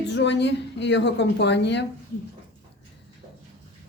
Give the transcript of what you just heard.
Джоні і його компанія.